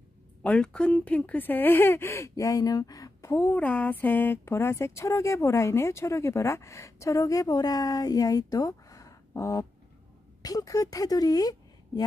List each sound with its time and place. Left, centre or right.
0.4 s speech: centre; by 3.3 s left
3.3 s speech: left